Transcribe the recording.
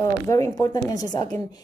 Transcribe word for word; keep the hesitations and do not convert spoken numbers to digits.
Uh, very important yan siya sa akin.